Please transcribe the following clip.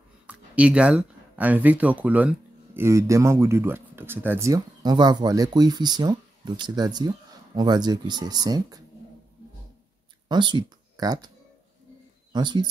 Égal à un vecteur colonne des membres de droite. Donc, c'est-à-dire, on va avoir les coefficients. Donc, c'est-à-dire, on va dire que c'est 5, ensuite 4, ensuite.